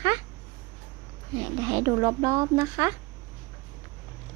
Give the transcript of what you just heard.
คะ เดี๋ยวให้ดูรอบๆนะคะ